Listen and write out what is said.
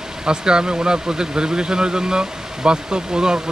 আজকে আমি ওনার প্রজেক্ট ভেরিফিকেশনের জন্য বাস্তব ওনার।